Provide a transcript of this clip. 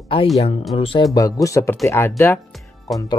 yang menurut saya bagus, seperti ada kontrol.